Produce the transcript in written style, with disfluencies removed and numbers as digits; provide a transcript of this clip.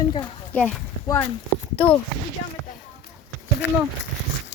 Ka. Okay. One. Two. Bigyan kita. Sabi mo.